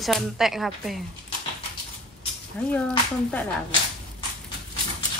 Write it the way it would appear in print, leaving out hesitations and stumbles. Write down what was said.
Sontek kabeh. Ayo, sontek lah aku.